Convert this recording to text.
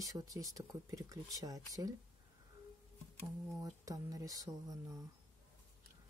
Здесь вот есть такой переключатель. Вот там нарисовано.